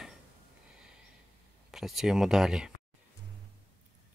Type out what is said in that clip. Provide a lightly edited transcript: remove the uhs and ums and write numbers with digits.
Працюємо далі.